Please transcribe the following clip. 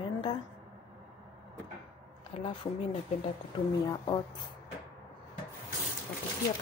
Alafu mi napenda kutumia oats. Pia.